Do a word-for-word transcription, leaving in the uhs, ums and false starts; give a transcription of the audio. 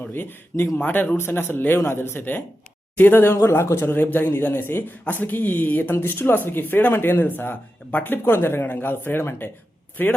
నీకు మాట రూల్స్ అన్ని అసలు లేవు నాకు తెలిసైతే. సీతాదేవిని కూడా లాక్కొచ్చారు, రేపు జరిగింది ఇది అనేసి. అసలుకి ఈ ఇతని దృష్టిలో అసలుకి ఫ్రీడమ్ అంటే ఏం తెలుసా? బట్టలు ఇప్పుకోవడం తిరగడం కాదు ఫ్రీడమ్ అంటే. ఫ్రీడమ్.